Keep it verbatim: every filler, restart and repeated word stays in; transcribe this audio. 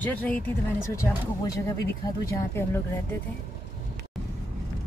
गुजर रही थी तो मैंने सोचा आपको वो जगह भी दिखा दूँ जहाँ पे हम लोग रहते थे।